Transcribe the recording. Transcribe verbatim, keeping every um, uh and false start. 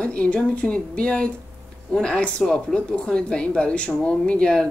اینجا می‌تونید بیاید اون عکس رو آپلود بکنید و این برای شما می‌گرده.